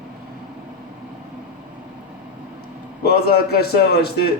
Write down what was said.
Bazı arkadaşlar var işte.